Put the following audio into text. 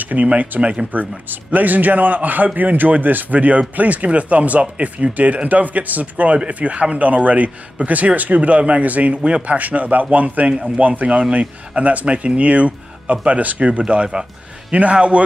Can you make to make improvements? Ladies and gentlemen, I hope you enjoyed this video. Please give it a thumbs up if you did, and don't forget to subscribe if you haven't done already, because here at Scuba Diver Magazine, we are passionate about one thing and one thing only, and that's making you a better scuba diver. You know how it works.